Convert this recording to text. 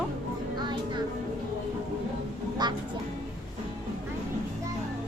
Aynen. Bahçe. Anne güzel oldu.